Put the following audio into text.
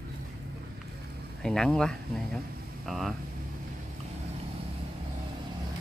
Hơi nắng quá này đó. Đó.